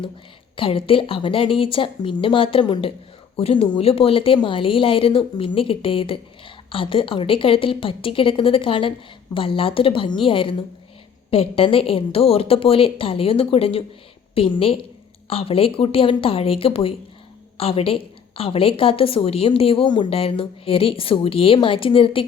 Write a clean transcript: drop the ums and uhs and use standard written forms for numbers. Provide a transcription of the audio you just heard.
കഴുത്തിൽ അവൻ അണിയിച്ച മിന്നു മാത്രമുണ്ട്. ഒരു നൂലു പോലത്തെ മാലയിലായിരുന്നു മിന്നു കിട്ടിയത്. അത് അവളുടെ കഴുത്തിൽ പറ്റിക്കിടക്കുന്നത് കാണാൻ വല്ലാത്തൊരു ഭംഗിയായിരുന്നു. പെട്ടെന്ന് എന്തോ ഓർത്ത പോലെ തലയൊന്ന് കുടഞ്ഞു. പിന്നെ അവളെ കൂട്ടി അവൻ താഴേക്ക് പോയി. അവിടെ അവളെ കാത്ത് സൂര്യയും ദേവവും ഉണ്ടായിരുന്നു. ഏറി സൂര്യയെ മാറ്റി നിർത്തി.